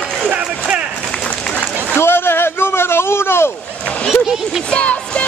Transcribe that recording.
You have a cat. Tú eres el número uno.